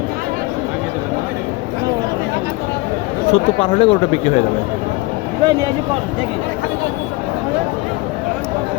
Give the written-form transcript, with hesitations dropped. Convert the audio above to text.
70 পার হলে গরুটা বিক্রি হয়ে যাবে।